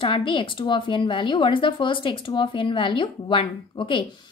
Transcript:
Start the x2 of n value. What is the first x2 of n value? 1. Okay.